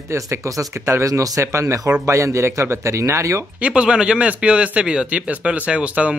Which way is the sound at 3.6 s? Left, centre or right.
Centre.